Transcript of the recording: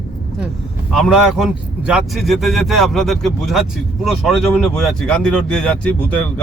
আমরা এখন যাচ্ছি, যেতে যেতে আপনাদেরকে বোঝাচ্ছি, পুরো সরেজমিনে বোঝাচ্ছি। গান্ধী রোড দিয়ে যাচ্ছি, ভূতের।